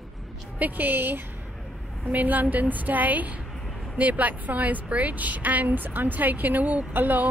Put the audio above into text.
Vicky, I'm in London today, near Blackfriars Bridge, and I'm taking a walk along.